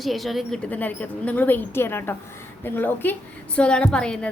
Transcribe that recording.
ശേഷം കിട്ടുന്നുണ്ടായിരിക്കും. നിങ്ങൾ വെയിറ്റ് ചെയ്യണം കേട്ടോ നിങ്ങൾ. ഓക്കെ, സോ അതാണ് പറയുന്നത്.